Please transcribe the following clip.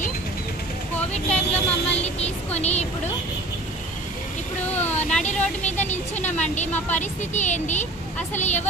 Covid టైంలో మమ్మల్ని తీసుకొని ఇప్పుడు నడి రోడ్డు మీద నిల్చున్నామండి. మా పరిస్థితి ఏంది అసలు? ఎవరు?